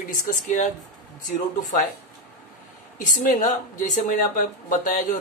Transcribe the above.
Discuss किया 0 to 5। इसमें ना जैसे मैंने आपको बताया जो।